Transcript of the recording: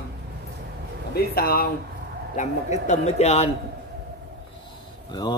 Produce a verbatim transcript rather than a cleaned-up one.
Biết sao không? Làm một cái tum ở trên.